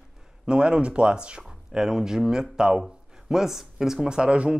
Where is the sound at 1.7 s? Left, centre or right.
Centre.